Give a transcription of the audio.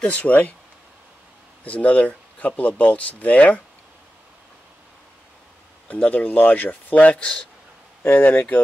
This way, there's another couple of bolts there, another larger flex, and then it goes.